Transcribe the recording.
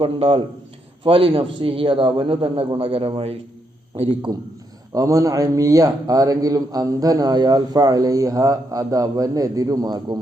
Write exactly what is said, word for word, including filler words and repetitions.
കൊണ്ടാൽ ഫലി നഫ്സിഹി, അത് അവന് തന്നെ ഗുണകരമായി ഇരിക്കും. വമൻ അമിയ, ആരെങ്കിലും അന്ധനായാൽ ഫഅലൈഹ, അത് അവനെതിരുമാകും.